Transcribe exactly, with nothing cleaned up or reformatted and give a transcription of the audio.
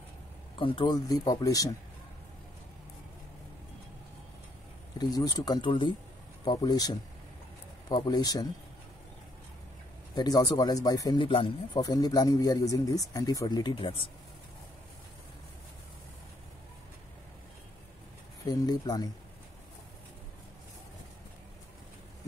Control the population. It is used to control the population. Population, that is also called as by family planning. For family planning we are using these anti-fertility drugs. Family planning.